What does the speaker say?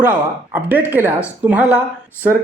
पुरावा अपडेट केल्यास तुम्हाला.